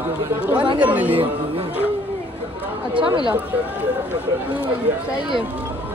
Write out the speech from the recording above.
कुर्बानी करने लिए। अच्छा मिला। सही है।